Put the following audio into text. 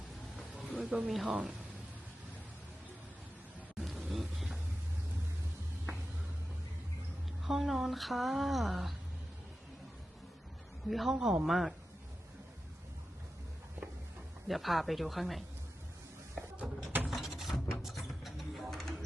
แล้วก็มีห้อง ห้องนอนค่ะ วิห้องหอมมาก เดี๋ยวพาไปดูข้างใน